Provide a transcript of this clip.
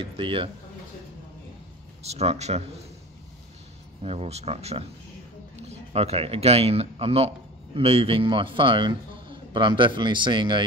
The structure, the overall structure. Okay, again, I'm not moving my phone, but I'm definitely seeing a